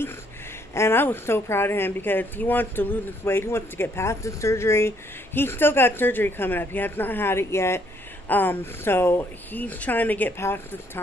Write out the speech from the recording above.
And I was so proud of him because he wants to lose his weight. He wants to get past the surgery. He's still got surgery coming up. He has not had it yet. So he's trying to get past this time.